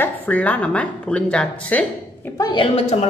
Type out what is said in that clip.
ஃபுல்லாக நம்ம புழிஞ்சாச்சு. இப்போ எலுமிச்சம்பழம்.